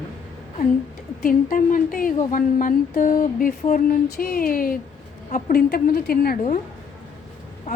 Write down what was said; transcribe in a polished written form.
అంటే తింటామంటే ఇగో 1 month before నుంచి. అప్పుడు ఇంతకుముందు తిన్నాడు.